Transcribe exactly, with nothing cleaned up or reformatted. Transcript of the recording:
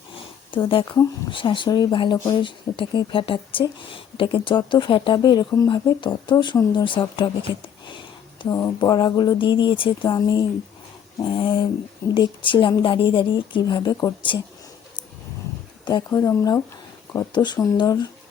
তো দেখো শাশুড়ি ভালো করে এটাকে ফেটাচ্ছে। এটাকে যত ফেটাবে এরকমভাবে তত সুন্দর সফট হবে খেতে। তো বড়াগুলো দিয়ে দিয়েছে, তো আমি দেখছিলাম দাঁড়িয়ে দাঁড়িয়ে কীভাবে করছে। দেখো তোমরাও কত সুন্দর।